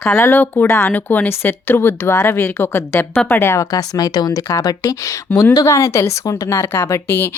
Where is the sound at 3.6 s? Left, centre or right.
Left.